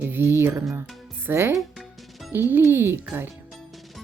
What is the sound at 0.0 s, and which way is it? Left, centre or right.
Speech, right.